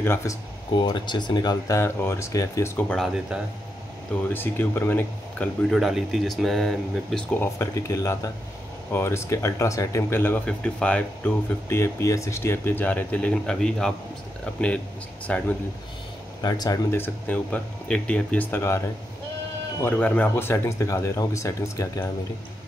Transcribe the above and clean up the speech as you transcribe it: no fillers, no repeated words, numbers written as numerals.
Graphics को और अच्छे से निकालता है और इसके FPS को बढ़ा देता है। तो इसी के ऊपर मैंने कल वीडियो डाली थी जिसमें मैं इसको ऑफ करके खेल रहा था और इसके अल्ट्रा सेटिंग पे लगभग 55 to 50 FPS, 60 FPS जा रहे थे। लेकिन अभी आप अपने साइड में, राइट साइड में देख सकते हैं ऊपर 80 FPS तक आ रहे हैं। और एक बार मैं आपको सेटिंग्स दिखा दे रहा हूँ कि सेटिंग्स क्या क्या है मेरी।